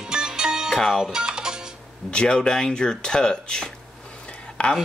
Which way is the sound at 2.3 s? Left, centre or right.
Centre.